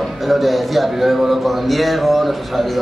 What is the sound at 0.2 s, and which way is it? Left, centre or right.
A man's voice, centre.